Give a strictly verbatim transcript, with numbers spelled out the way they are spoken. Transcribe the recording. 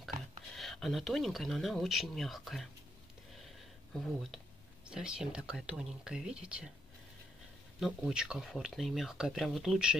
Она тоненькая, но она очень мягкая. Вот. Совсем такая тоненькая, видите? Но очень комфортная и мягкая. Прям вот лучше.